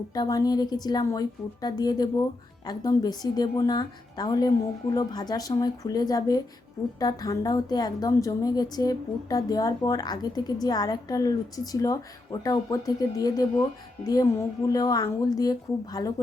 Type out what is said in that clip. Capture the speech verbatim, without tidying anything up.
পুরটা বানিয়ে রেখেছিলাম, ওই পুরটা দিয়ে দেব। একদম বেশি দেব না, তাহলে মুখগুলো ভাজার সময় খুলে যাবে। পুরটা ঠান্ডা হতে একদম জমে গেছে। পুরটা দেওয়ার পর আগে থেকে যে আর একটা লুচি ছিল ওটা উপর থেকে দিয়ে দেব। দিয়ে মুখগুলো আঙুল দিয়ে খুব ভালো করে।